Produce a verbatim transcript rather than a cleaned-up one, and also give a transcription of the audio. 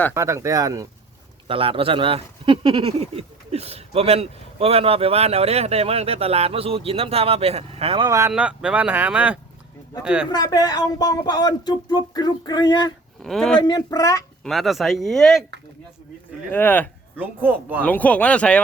มาตั้งแต่อันตลาดมาสั่นวะ บ่แม่นบ่แม่นว่าไปว่านเอาเด้ได้มาตั้งแต่ตลาดมาสู่กินน้ำท่าว่าไปหามาว่านเนาะไปว่านหามาเออ ราเบองบองปะออนจุบจุบกรุบเกรียจะเลยเมียนประ มาแตะใส่อีกเออ ลงโคกบ่ ลงโคกมาแตะใส่